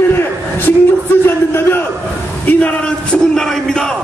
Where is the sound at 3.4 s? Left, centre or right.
Centre.